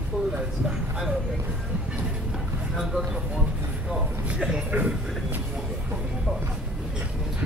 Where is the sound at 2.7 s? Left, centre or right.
Centre.